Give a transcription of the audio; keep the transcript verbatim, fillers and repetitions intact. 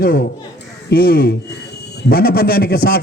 ఈ బండ పందానికి సహ.